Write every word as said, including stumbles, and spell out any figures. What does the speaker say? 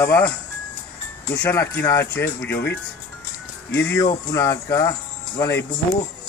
Dušana Kináče z Budějovic, Jiřího Punáka, zvaný Bubu.